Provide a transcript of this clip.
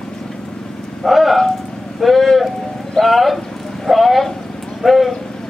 5 4 3 2 1